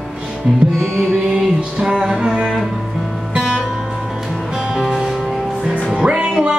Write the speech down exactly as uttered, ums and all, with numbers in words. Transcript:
Baby, it's time. Ring.